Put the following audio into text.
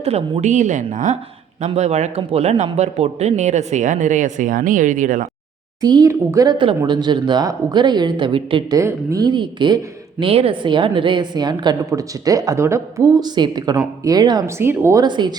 முடியலன்னா நம்ம வழக்கம் போல் நம்பர் போட்டு நேரசையா நிறையசையான்னு எழுதிடலாம். சீர் உகரத்தில் முடிஞ்சிருந்தா உகர எழுத்தை விட்டுட்டு மீதிக்கு நேரசையா நிறையசையான்னு கண்டுபிடிச்சிட்டு அதோட பூ சேர்த்துக்கணும். ஏழாம் சீர் ஓரசை.